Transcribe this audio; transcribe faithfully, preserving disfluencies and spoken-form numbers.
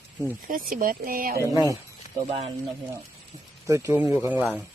คือสิเบิดแล้ว ข้างใน ตัวบานเนาะพี่น้อง ตัวจุ่มอยู่ข้างล่าง